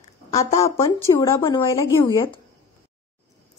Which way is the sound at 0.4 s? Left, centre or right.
Centre.